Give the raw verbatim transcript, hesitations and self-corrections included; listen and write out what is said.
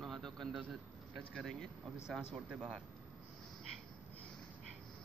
हाथों कंधों से टच करेंगे और फिर सांस छोड़ते बाहर।